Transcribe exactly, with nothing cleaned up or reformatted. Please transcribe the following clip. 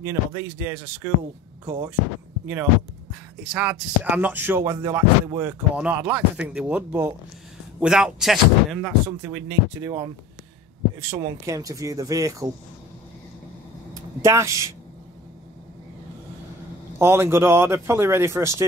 You know, these days a school coach, you know, it's hard to say. I'm not sure whether they'll actually work or not. I'd like to think they would, but without testing them, that's something we'd need to do on if someone came to view the vehicle. Dash, all in good order, probably ready for a steering.